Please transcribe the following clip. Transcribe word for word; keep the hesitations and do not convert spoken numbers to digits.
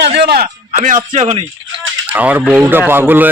যেও না, আমি আসছি এখনই। আমার বউটা পাগল হয়ে।